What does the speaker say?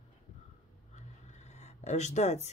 Ждать.